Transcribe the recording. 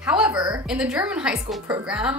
However, in the German high school program,